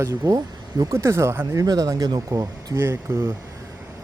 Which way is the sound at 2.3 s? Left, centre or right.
Right.